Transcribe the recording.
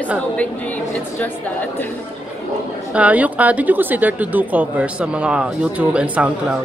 It's no big dream. It's just that. Did you consider to do covers sa mga YouTube and SoundCloud?